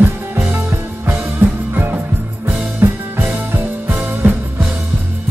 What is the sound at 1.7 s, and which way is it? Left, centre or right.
Music, right.